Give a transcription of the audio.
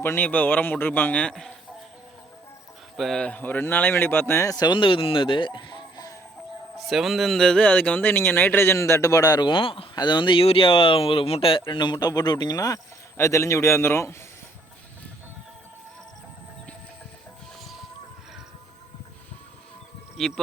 பண்ணி இப்போ உரம் போட்டிருப்பாங்க. இப்போ ஒரு 2 நாளைக்கு முன்னாடி பார்த்தேன், செவந்து இருந்தது. அதுக்கு வந்து நீங்கள் நைட்ரஜன் தட்டுப்பாடாக இருக்கும். அதை வந்து யூரியா ஒரு மூட்டை 2 மூட்டை போட்டு விட்டிங்கன்னா அது தெளிஞ்சு முடியாந்துடும். இப்போ.